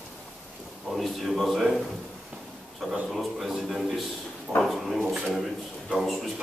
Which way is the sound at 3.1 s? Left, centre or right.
Centre.